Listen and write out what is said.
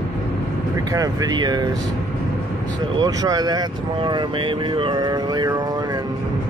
Different kind of videos. So we'll try that tomorrow maybe, or later on, and